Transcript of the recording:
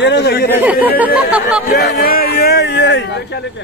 ये।